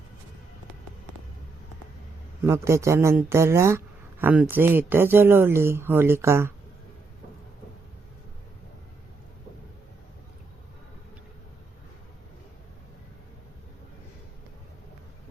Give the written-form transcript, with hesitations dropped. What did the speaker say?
मग त्याच्यानंतर आमचे इथं जळवली होलिका.